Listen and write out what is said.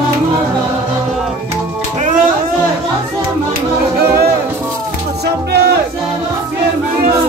Assemblée.